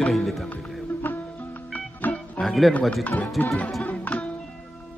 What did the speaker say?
2020. Anglais nu ŋa ti 2020.